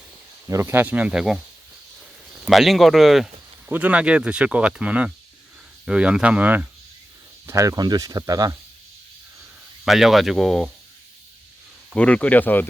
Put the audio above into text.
이렇게 하시면 되고, 말린 거를 꾸준하게 드실 것 같으면은 요 연삼을 잘 건조시켰다가 말려 가지고 물을 끓여서.